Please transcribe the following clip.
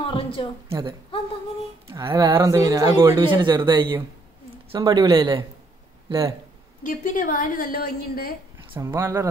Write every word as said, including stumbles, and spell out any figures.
ഓറഞ്ചോ? അതെ. അതങ്ങനെ. അത് വേറെ എന്തെങ്കിലും, ആ ഗോൾഡ് ഫിഷിന്റെ ചെറുതായിരിക്കും. സംഭവം അടിപൊളിയായില്ലേ? അല്ലേ? ഗപ്പിന്റെ വാല് നല്ല ഭംഗിയുണ്ട്. സംഭവം നല്ല.